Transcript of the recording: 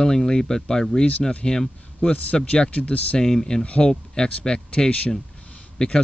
Willingly, but by reason of him who hath subjected the same in hope, expectation, because.